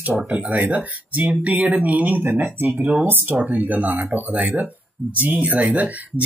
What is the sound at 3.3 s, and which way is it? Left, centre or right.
Speech, right.